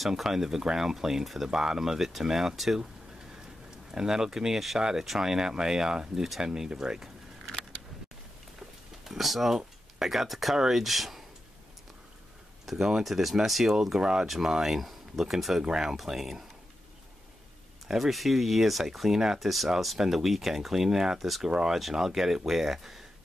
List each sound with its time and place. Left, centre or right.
0.1 s speech: centre
1.5 s speech: centre
3.9 s speech: centre
9.0 s speech: centre
12.6 s speech: centre
17.8 s speech: centre
21.7 s speech: centre